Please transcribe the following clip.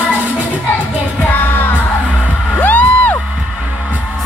Woo!